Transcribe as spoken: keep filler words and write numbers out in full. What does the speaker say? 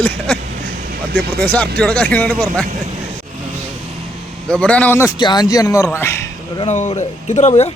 Madhya Pradesh R ടിയുടെ കാര്യങ്ങളാണ് പറഞ്ഞത്. എവിടെയാണ് വന്ന് സ്കാൻ ചെയ്യണമെന്ന് പറഞ്ഞത്. എവിടെയാണ്? ഇവിടെ കിത്തറ പോയാ.